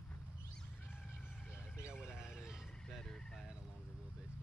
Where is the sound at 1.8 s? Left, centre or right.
Right.